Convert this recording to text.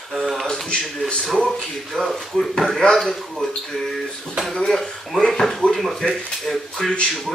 Озвучены сроки, да, какой порядок, вот, собственно говоря, мы подходим опять к ключевым.